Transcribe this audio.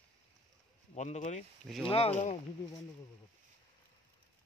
বন্ধ করি। না, ভিডিও বন্ধ করবো।